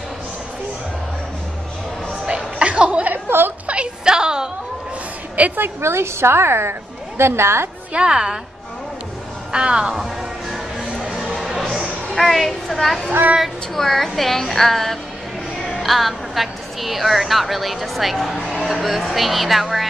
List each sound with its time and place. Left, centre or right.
2.2 s music: right
3.3 s a sound: right
3.6 s a sound: right
4.0 s a sound: centre
5.6 s a woman's voice: right
7.9 s a woman's voice: right
9.5 s a woman's voice: right
10.5 s music: centre
12.2 s a woman's voice: centre